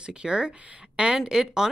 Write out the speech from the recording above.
Secure, and it